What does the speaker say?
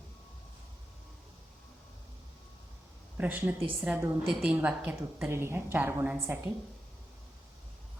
प्रश्न तिसरा, 2 ते 3 वाक्यात उत्तरे लिहा, 4 गुणांसाठी.